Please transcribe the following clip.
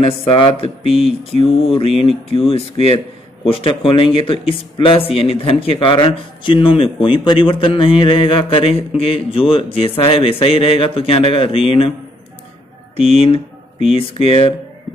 -7 PQ ऋण Q square. कोष्टक खोलेंगे तो इस प्लस यानी धन के कारण चिन्हों में कोई परिवर्तन नहीं रहेगा, करेंगे जो जैसा है वैसा ही रहेगा। तो क्या रहेगा, ऋण 3 P square.